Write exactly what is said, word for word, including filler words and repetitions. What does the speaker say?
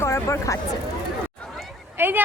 করার পর খাচ্ছে। এই যে।